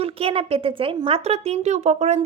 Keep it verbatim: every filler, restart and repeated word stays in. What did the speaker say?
চুল কে না পেতে চায়? মাত্র তিনটি উপকরণ।